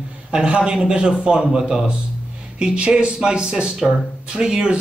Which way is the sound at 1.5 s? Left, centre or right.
Centre.